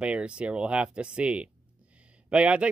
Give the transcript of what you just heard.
Bears here. We'll have to see. But yeah, I think